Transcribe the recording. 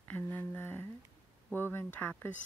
And then the woven tapestry.